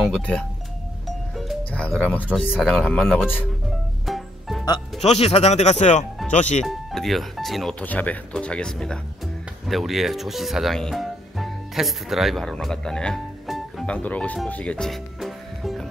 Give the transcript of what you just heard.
것 같아요. 자, 그러면 조시 사장을 한번 만나보자. 아, 조시 사장 어디 갔어요? 조시. 드디어 찐 오토샵에 도착했습니다. 근데 우리의 조시 사장이 테스트 드라이브 하러 나갔다네. 금방 돌아오시겠지.